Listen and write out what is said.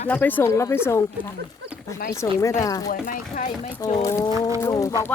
เราไปส่งเราไปส่ง ไปส่งแม่ดา ไม่ป่วยไม่ไข้ไม่ โอ้ จน ลุงบอก